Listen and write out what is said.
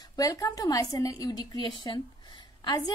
Welcome to my channel UD Creation. আজি